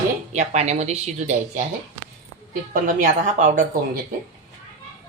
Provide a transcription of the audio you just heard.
हे या पाण्यामध्ये शिजू द्यायचे आहे. तिथपर्यंत मी आता हा पावडर करून घेते.